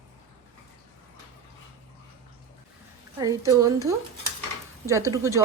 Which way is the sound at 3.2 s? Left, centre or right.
Centre.